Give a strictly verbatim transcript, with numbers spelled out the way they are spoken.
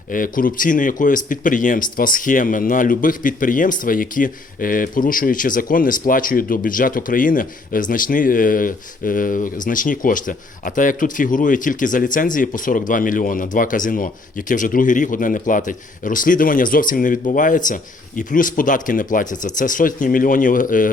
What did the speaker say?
Корупційної якоїсь підприємства, схеми на любих підприємства, які, порушуючи закон, не сплачують до бюджету країни значні, значні кошти. А так як тут фігурує тільки за ліцензії по сорок два мільйона, два казино, яке вже другий рік одне не платить, розслідування зовсім не відбувається і плюс податки не платяться. Це сотні мільйонів.